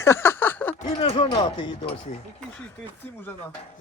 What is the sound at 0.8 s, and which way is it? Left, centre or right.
Speech, left.